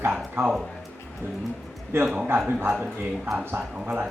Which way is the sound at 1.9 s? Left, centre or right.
Right.